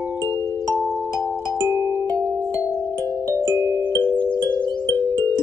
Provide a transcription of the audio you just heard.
(no speech)